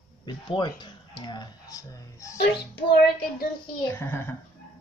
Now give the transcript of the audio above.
With pork. Yeah. So There's pork. I don't see it.